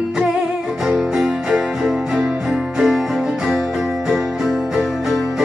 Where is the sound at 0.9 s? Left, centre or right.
Centre.